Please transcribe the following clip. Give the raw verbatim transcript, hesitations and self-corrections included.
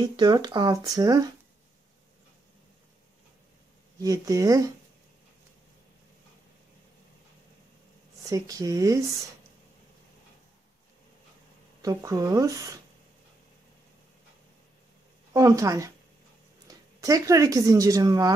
dört, altı, yedi, sekiz, dokuz, on tane. Tekrar iki zincirim var.